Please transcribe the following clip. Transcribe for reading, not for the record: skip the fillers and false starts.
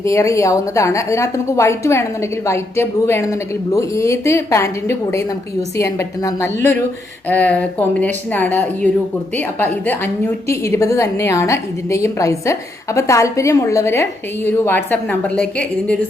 Wear ചെയ്യാവുന്നതാണ്. അതിനകത്ത് നമുക്ക് വൈറ്റ് വേണമെന്നുണ്ടെങ്കിൽ വൈറ്റ്, ബ്ലൂ വേണമെന്നുണ്ടെങ്കിൽ ബ്ലൂ, ഏത് പാൻറ്റിന്റെ കൂടെയും നമുക്ക് യൂസ് ചെയ്യാൻ പറ്റുന്ന നല്ലൊരു കോമ്പിനേഷനാണ് ഈ ഒരു കുർത്തി. അപ്പോൾ ഇത് 520 തന്നെയാണ് ഇതിന്റെയും പ്രൈസ്. അപ്പോൾ താല്പര്യമുള്ളവർ ഈ ഒരു വാട്സാപ്പ് നമ്പറിലേക്ക് ഇതിന്റെ ഒരു